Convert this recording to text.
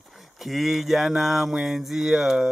Kijana mwenzio.